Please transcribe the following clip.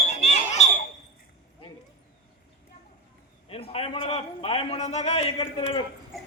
ಹಿಂಗೆ. ಏನು ಬಾಯಿ ಮಾಡೋ, ಬಾಯಿ ಮಾಡಂದಾಗ ಈ ಕಡೆ ತಿರುಗಬೇಕು.